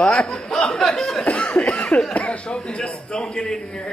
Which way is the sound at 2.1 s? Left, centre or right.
Left.